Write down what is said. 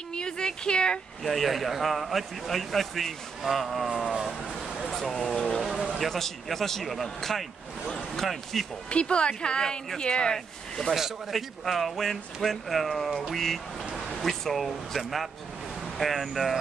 Music here? Yeah. I think so 優しい、優しいは何？ Kind people. People are kind here. Kind. やっぱり人がね、 When we saw the map and.